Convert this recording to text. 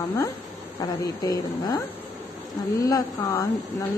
கிளறிட்டே இருங்க. நல்லா.